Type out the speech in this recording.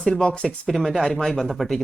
Box experiment ആരുമായി ബന്ധപ്പെട്ടിരിക്കുന്നു?